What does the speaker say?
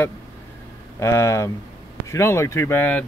She don't look too bad.